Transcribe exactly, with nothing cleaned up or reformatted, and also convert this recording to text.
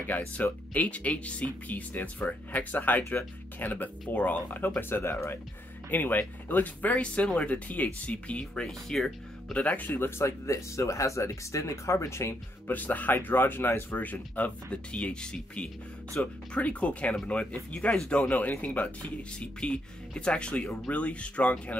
Guys, so H H C P stands for hexahydrocannabiphorol. I hope I said that right. Anyway, it looks very similar to T H C P right here, but it actually looks like this. So it has that extended carbon chain, but it's the hydrogenized version of the T H C P. So pretty cool cannabinoid. If you guys don't know anything about T H C P, it's actually a really strong cannabinoid.